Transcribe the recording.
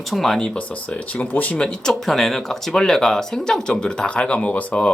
엄청 많이 입었었어요. 지금 보시면 이쪽 편에는 깍지벌레가 생장점들을 다 갉아먹어서.